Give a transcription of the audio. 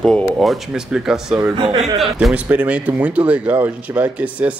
Pô, ótima explicação, irmão. Tem um experimento muito legal, a gente vai aquecer essa